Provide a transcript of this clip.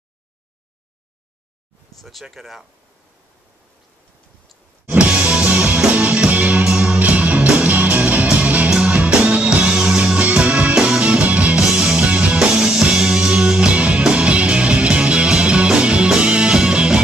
So check it out.